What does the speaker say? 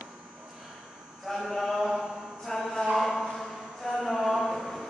Talo, talo, talo.